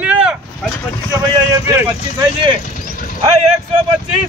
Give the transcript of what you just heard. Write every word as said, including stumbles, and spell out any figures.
खाली पच्चीस है भैया ये भी। पच्चीस है जी। हाँ, एक सौ पच्चीस।